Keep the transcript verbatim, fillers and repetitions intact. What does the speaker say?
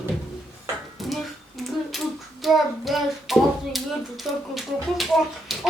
Bir, iki, üç, dört, beş, altı, yedi, sekiz, dokuz, on.